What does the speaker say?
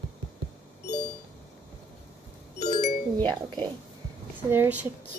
Yeah, okay. So there's a